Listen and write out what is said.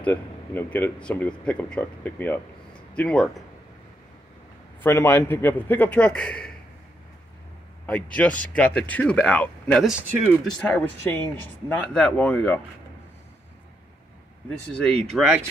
To, you know, get somebody with a pickup truck to pick me up. Didn't work. A friend of mine picked me up with a pickup truck. I just got the tube out. Now this tire was changed not that long ago. This is a drag